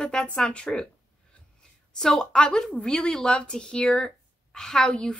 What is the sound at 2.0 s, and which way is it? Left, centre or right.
A woman's voice, centre.